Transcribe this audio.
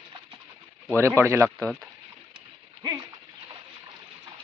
वरे पाडूचे लागतात.